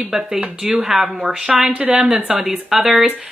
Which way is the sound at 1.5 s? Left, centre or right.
Right.